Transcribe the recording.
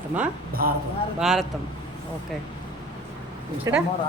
భారతం. భారతం. Okay. ఇక్కడ?